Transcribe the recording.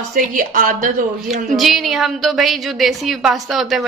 पास्ते की आदत होगी हम। जी नहीं, हम तो भाई जो देसी पास्ता होता है।